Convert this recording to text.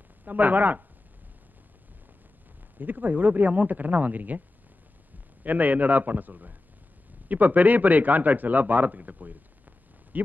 நம்ம வரான். எதுக்குப்பா இவ்வளவு பெரிய அமௌண்ட் கடனா வாங்குறீங்க? என்னடா பண்ண சொல்றேன்? இப்ப பெரிய பெரிய கான்ட்ராக்ட்ஸ் எல்லாம் பாரத் கிட்ட போயிருச்சு.